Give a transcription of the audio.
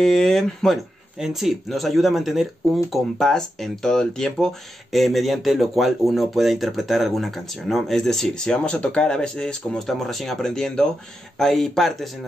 Bueno, en sí, nos ayuda a mantener un compás en todo el tiempo, mediante lo cual uno pueda interpretar alguna canción, ¿no? Es decir, si vamos a tocar, a veces, como estamos recién aprendiendo, hay partes en